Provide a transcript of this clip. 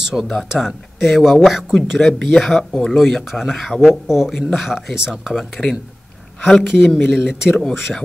Soo daataan ee waa wax ku jira biyaha oo loo yaqaano xabo oo indhaha aysan qaban karin. Halkii mililitir oo.